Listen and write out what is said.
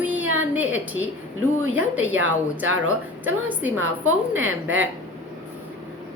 Year နေ့အထိလူယောက်100ကိုကြတော့ကျမဆီမှာဖုန်းနံပါတ်